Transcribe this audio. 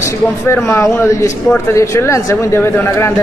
Si conferma uno degli sport di eccellenza, quindi avete una grande